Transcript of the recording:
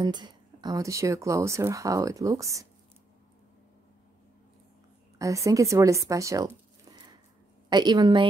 I want to show you closer how it looks. I think it's really special. I even made